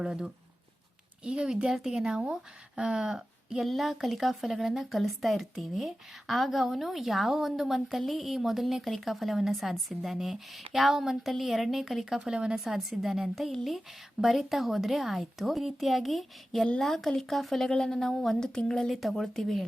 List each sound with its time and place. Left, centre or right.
0.0 s speech: centre
1.7 s speech: centre
2.0 s speech: right
3.1 s a woman's voice: centre
12.2 s speech: centre
12.5 s a woman's voice: centre
17.7 s speech: centre
18.9 s a woman's voice: centre